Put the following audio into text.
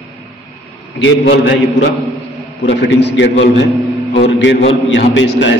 Gate valve है, ये पूरा fittings gate valve है। और गेट वाल्व यहाँ पे इसका।